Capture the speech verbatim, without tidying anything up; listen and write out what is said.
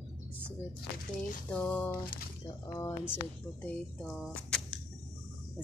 Sweet potato. Doon, sweet potato.